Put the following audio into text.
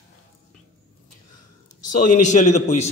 So initially the position.